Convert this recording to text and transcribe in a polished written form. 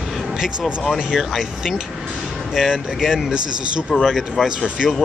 Pixels on here, I think. And again, this is a super rugged device for field work.